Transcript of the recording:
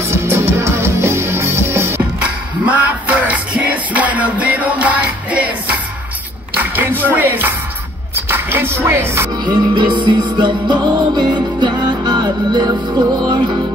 My first kiss went a little like this. And twist, and twist. And this is the moment that I live for.